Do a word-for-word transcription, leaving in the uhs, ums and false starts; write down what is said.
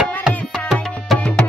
तुम्हारे साइन के।